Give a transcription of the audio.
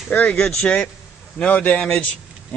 Very good shape, no damage.